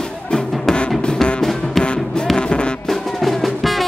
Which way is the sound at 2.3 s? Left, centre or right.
Left.